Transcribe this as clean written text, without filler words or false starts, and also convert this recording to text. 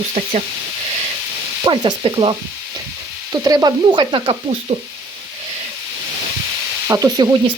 Ця. Пальця спекла. То треба дмухати на капусту. А то сьогодні.